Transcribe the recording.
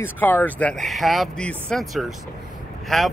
These cars that have these sensors have